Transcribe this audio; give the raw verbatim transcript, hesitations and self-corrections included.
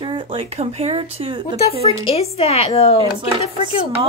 Like, compared to the What the frick is that, though? Get It's like the frick small.